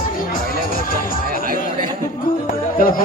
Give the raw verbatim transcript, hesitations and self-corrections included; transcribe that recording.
चला.